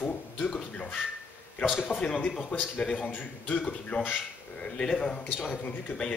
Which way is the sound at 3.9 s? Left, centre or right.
Left.